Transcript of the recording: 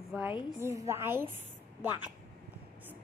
Device. Device that.